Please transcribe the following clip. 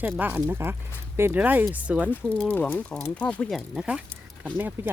ช่บ้านนะคะ เป็นไร่สวนภูหลวงของพ่อผู้ใหญ่นะคะ กับแม่ผู้ใหญ่